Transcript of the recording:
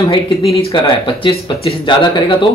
Height कितनी reach कर रहा है, 25, 25 से ज्यादा करेगा तो।